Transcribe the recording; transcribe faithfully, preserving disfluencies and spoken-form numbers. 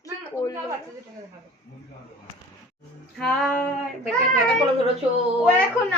কি করলো? হাই, বেটা টাকা করে ধরেছো। ও এখন।